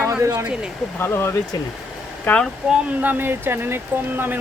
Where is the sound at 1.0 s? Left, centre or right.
Left.